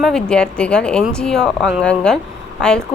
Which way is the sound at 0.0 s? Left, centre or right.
Centre.